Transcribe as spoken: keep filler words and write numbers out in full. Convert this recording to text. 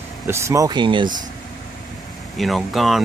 The smoking is, you know, gone.